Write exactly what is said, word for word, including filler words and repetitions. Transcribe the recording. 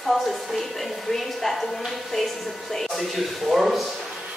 Falls asleep and dreams that the woman places a plate. Substitute forms.